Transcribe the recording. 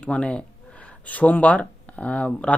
মানে সোমবার।